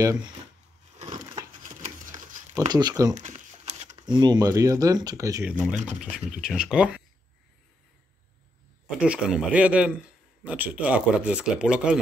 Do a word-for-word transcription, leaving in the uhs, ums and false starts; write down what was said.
Paczuszka numer jeden. Czekajcie, jedną ręką, coś mi tu ciężko. Paczuszka numer jeden. Znaczy, to akurat ze sklepu lokalnego.